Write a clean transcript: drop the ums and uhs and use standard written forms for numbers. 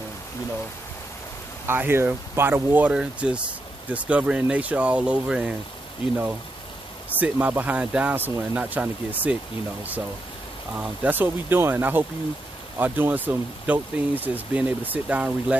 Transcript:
You know, out here by the water, just discovering nature all over and, you know, sitting my behind down somewhere and not trying to get sick, you know. So that's what we're doing. I hope you are doing some dope things, just being able to sit down and relax.